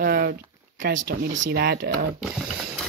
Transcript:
Guys don't need to see that.